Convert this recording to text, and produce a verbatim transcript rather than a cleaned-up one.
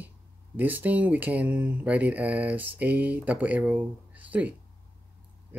This thing we can write it as A double arrow three.